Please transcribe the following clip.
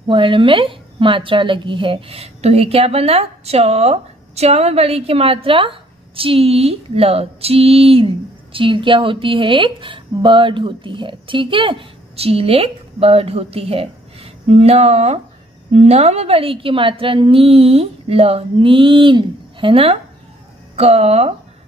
वर्ण में मात्रा लगी है, तो ये क्या बना? च, च में बड़ी की मात्रा ची ल, चील। चील क्या होती है? एक बर्ड होती है, ठीक है, चील एक बर्ड होती है। न, न में बड़ी की मात्रा नी ल, नील, है ना। क,